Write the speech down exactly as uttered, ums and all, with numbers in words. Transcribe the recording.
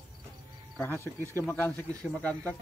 कहाँ से किसके मकान से किसके मकान तक?